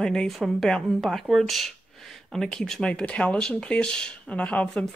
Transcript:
My knee from bending backwards, and it keeps my patellas in place, and I have them.